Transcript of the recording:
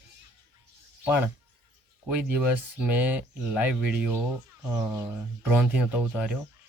પણ કોઈ દિવસ મેં લાઈવ વિડીયો ડ્રોનથી નહોતો ઉતાર્યો.